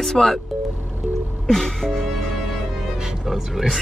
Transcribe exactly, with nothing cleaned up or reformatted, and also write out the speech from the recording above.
Guess what? That was really